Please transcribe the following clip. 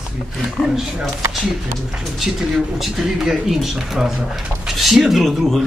Освіти, а вчитель. У вчителів є інша фраза. Все друг друга.